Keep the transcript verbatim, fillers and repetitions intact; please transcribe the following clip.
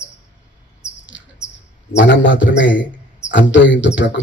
మనం మాత్రమే అంతో ఇంతో ప్రకృతి.